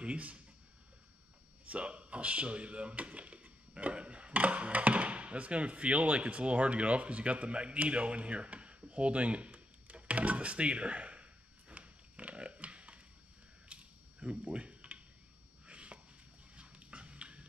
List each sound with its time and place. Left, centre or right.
0.0 s speech: right
1.7 s speech: right
11.7 s a sound: right
15.6 s chopping: right
16.5 s dog: right